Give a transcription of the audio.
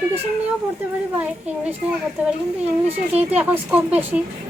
Education নিয়েও পড়তে পারি বা ইংলিশ নিয়েও পড়তে পারি, কিন্তু ইংলিশে যেহেতু এখন স্কোপ বেশি।